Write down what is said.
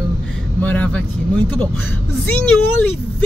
Eu morava aqui. Muito bom. Zinho Oliveira.